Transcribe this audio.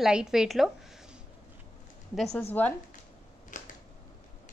Light వెయిట్లో. This is one.